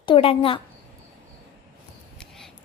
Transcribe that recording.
തുടങ്ങാം.